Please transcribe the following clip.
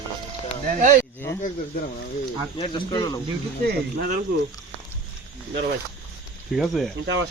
ঠিক আছে।